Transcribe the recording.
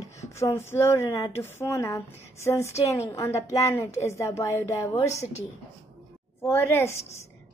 From flora to fauna, sustaining on the planet is the biodiversity. Forests.